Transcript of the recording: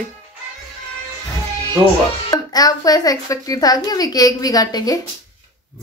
दो बार। आपको ऐसा एक्सपेक्टेड था कि अभी केक भी काटेंगे?